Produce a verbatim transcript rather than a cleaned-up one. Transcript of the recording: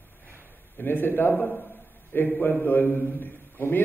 En esa etapa es cuando el comienza.